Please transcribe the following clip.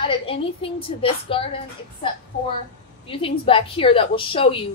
Added anything to this garden except for a few things back here that will show you.